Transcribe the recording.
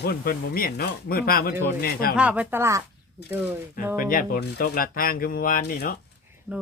พุ่นเพิ่นบ่เมียนเนาะมืดฟ้ามืดฝนแน่เช้า เพิ่นพาไปตลาด โดย เพิ่นญาติฝนตกลัดทางคือเมื่อวานนี่เนาะ โด